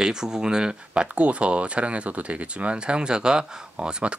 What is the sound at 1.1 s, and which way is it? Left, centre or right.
Speech, right.